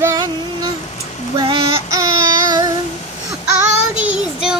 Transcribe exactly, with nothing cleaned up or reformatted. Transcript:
Well, all these.